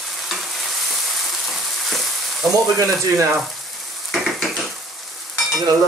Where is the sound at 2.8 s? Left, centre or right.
Right.